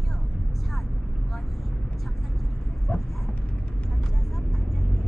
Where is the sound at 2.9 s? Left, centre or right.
Left.